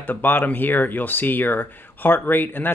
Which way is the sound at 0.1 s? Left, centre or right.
Left.